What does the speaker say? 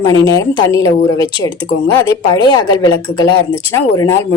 மணி நேரம் தண்ணியில் ஊற வச்சு எடுத்துக்கோங்க. அதே பழைய அகல் விளக்குகளாக இருந்துச்சுன்னா ஒரு நாள்.